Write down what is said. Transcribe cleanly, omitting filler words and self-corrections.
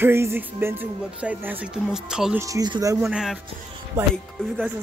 Crazy expensive website that has like the most tallest trees, because I want to have, like, if you guys can.